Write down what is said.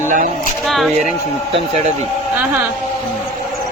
Long, two ear rings మొత్తం set అది.